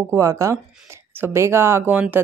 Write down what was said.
ಹೋಗುವಾಗ. ಸೊ ಬೇಗ ಆಗುವಂಥದ್ದು.